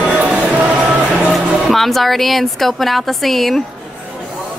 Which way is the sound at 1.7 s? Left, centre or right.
Centre.